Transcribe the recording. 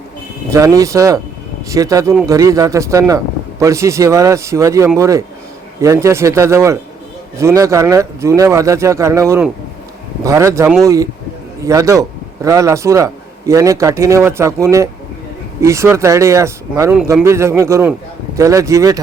जान्हवीसह शेतातून घरी जात असताना पळशी शिवारात शिवाजी अंबोरे यांच्या शेताजवळ जुन्या वादाच्या कारणावरून भारत झामू यादव रा लासुरा याने काठीने व चाकूने ईश्वर तायडे यास मारून गंभीर जखमी करून त्याला जीवे.